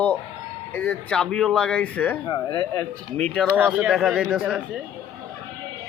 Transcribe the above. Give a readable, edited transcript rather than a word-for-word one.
এই যে চাবিও লাগাইছে, হ্যাঁ, মিটারও আছে দেখা যাইতেছে। আছে।